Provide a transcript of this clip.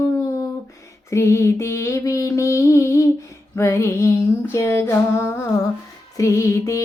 శ్రీదేవిని వరించగా.